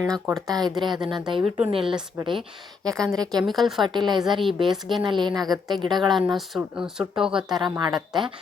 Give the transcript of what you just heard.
ಕೊಡ್ತಾ ಇದ್ದರೆ ಅದನ್ನು ದಯವಿಟ್ಟು ನಿಲ್ಲಿಸ್ಬಿಡಿ. ಯಾಕಂದರೆ ಕೆಮಿಕಲ್ ಫರ್ಟಿಲೈಸರ್ ಈ ಬೇಸಿಗೆನಲ್ಲಿ ಏನಾಗುತ್ತೆ, ಗಿಡಗಳನ್ನು ಸುಟ್ಟೋಗೋ ಥರ ಮಾಡುತ್ತೆ.